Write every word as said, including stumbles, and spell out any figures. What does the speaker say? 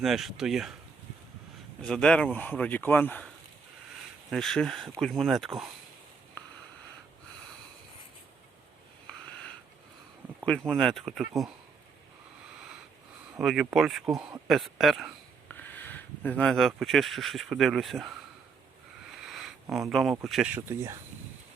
Знаю, що то є за дерево, вроді клан. Знайшли якусь монетку. Якусь монетку таку. Вроді польську С Р. Не знаю, зараз почищу, щось подивлюся. О, вдома почищу тоді.